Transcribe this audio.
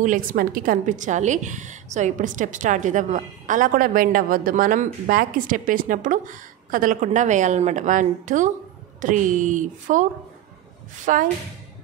Legs మనకి కనిపించాలి. So ఇప్పుడు స్టెప్ స్టార్ట్ చేద్దాం. అలా కూడా బెండ్ అవ్వద్దు, మనం బ్యాక్కి స్టెప్ వేసినప్పుడు కదలకుండా వేయాలన్నమాట. 1 2 3 4 5.